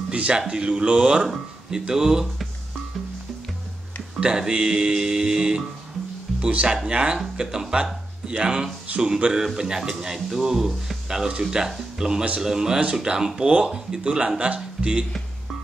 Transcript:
Bisa dilulur itu dari pusatnya ke tempat yang sumber penyakitnya itu. Kalau sudah lemes-lemes, sudah empuk, itu lantas di.